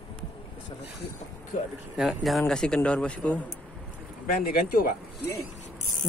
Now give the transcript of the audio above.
Jangan kasih kendor, bosku. Sampean digancu, Pak. Nih.